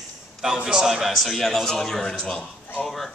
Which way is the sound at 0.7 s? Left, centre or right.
Centre.